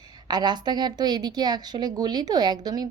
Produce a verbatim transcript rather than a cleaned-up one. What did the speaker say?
আর রাস্তাঘাট তো এদিকে আসলে গলি তো একদমই।